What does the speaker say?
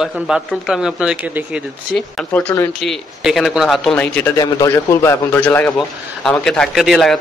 এখন বাথরুমটা আমি আপনাদেরকে দেখিয়ে দিচ্ছি। আনফরচুনেটলি এখানে কোনো হাতল নাই যেটা দিয়ে আমি দরজা খুলবো এবং দরজা লাগাবো, আমাকে ধাক্কা দিয়ে লাগাতে।